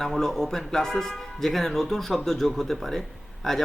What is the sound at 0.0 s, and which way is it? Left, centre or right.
Speech, centre.